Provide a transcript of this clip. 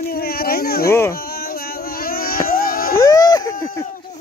हो।